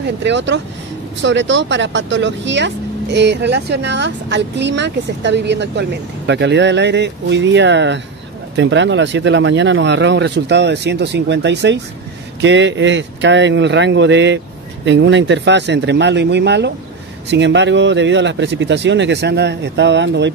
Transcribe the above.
Entre otros, sobre todo para patologías relacionadas al clima que se está viviendo actualmente. La calidad del aire hoy día temprano a las 7 de la mañana nos arroja un resultado de 156, que cae en el rango en una interfaz entre malo y muy malo. Sin embargo, debido a las precipitaciones que se han estado dando hoy.